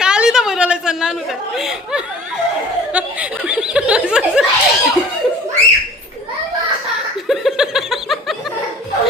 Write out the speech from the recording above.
কালি তো বইরা লাইছেন নানুরে।